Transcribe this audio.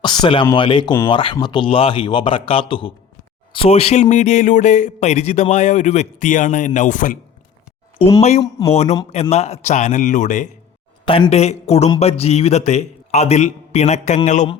അസ്സലാമു അലൈക്കും വറഹ്മത്തുള്ളാഹി വബറകാതുഹു. സോഷ്യൽ മീഡിയയിലൂടെ പരിചിതമായ ഒരു വ്യക്തിയാണ് നൗഫൽ. ഉമ്മയും മോനും എന്ന ചാനലിലൂടെ തന്റെ കുടുംബ ജീവിതത്തെ, അതിൽ പിണക്കങ്ങളും